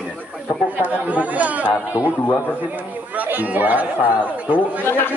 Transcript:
Tepuk tangan ibu. 1, 2 ke sini. 2, 1.